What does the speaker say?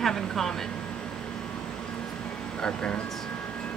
Have in common? Our parents.